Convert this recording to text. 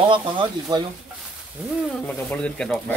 ราะว่าของเขาดีกว่าอยู่ มันก็บ่ลื่นกันดอกนะ